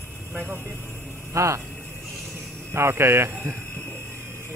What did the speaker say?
May I help you? Ah. Okay, yeah.